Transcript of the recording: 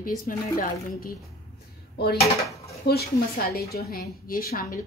भी इसमें मैं डाल दूँगी। और ये खुश्क मसाले जो हैं ये शामिल।